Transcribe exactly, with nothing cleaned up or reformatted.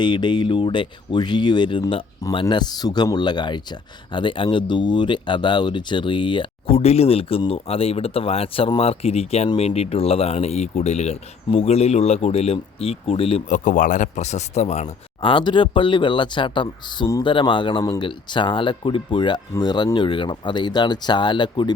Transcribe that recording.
ഇടയിലൂടെ ഒഴുകി വരുന്ന മനസ്സുഖമുള്ള കാഴ്ച. അതെ, അങ്ങ് ദൂരെ അതാ ഒരു ചെറിയ കുടില് നിൽക്കുന്നു. അത് ഇവിടുത്തെ വാച്ചർമാർക്ക് ഇരിക്കാൻ വേണ്ടിയിട്ടുള്ളതാണ് ഈ കുടിലുകൾ. മുകളിലുള്ള കുടിലും ഈ കുടിലും ഒക്കെ വളരെ പ്രശസ്തമാണ്. ആതിരപ്പള്ളി വെള്ളച്ചാട്ടം സുന്ദരമാകണമെങ്കിൽ ചാലക്കുടി പുഴ നിറഞ്ഞൊഴുകണം. അതെ, ഇതാണ് ചാലക്കുടി.